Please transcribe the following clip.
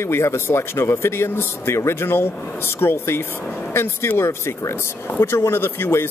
We have a selection of Ophidians, the original, Scroll Thief, and Stealer of Secrets, which are one of the few ways